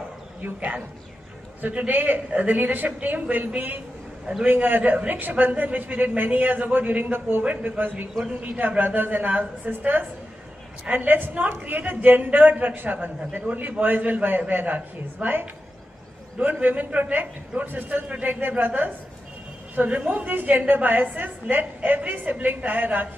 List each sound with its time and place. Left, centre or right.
0.4 s a man's voice: right
7.4 s a man's voice: right
19.7 s a woman's voice: right